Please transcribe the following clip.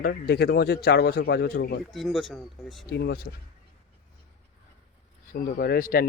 দেখে তো মনে হচ্ছে 4 বছর 5 বছর ওভার। 3 বছর মতো বেশি। 3 বছর। সুন্দর করে স্ট্যান্ডিং।